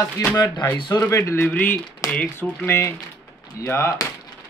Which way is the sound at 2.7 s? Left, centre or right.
Left.